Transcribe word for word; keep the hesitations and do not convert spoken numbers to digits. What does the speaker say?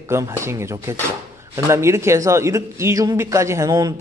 하시는 게 좋겠죠. 그 다음에 이렇게 해서 이 준비까지 해놓은.